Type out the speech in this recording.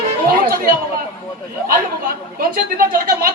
ಹ್ಞೂ ಸರಿಯಾ ಮಾಮ. ಅಲ್ಲ ಮಾಮ, ಮನುಷ್ಯ ದಿನ ಜಳಕ.